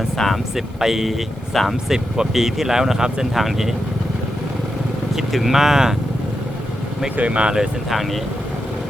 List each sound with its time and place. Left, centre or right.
0.5 s speech: centre
1.9 s speech: centre
5.1 s speech: centre
7.2 s speech: right
7.5 s speech: centre